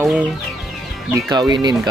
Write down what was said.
Mau dikawinin.